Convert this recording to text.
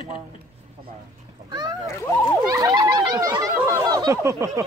同埋頭先問我。